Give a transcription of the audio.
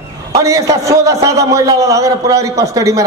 अनि यस्ता सोधा सादा महिलालाई लगेर प्रहरी कस्टडीमा।